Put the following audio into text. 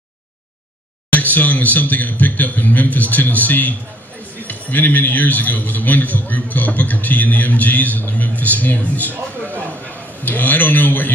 Next song was something I picked up in Memphis, Tennessee, many, many years ago with a wonderful group called Booker T and the MGs and the Memphis Horns. Now, I don't know what you